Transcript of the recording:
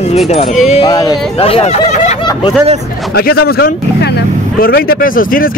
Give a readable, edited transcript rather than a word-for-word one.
Sus 20 varos. Órale, gracias. ¿Ustedes? Aquí estamos con Hanna. Por 20 pesos tienes que